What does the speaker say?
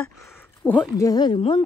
Uho, jehe mon.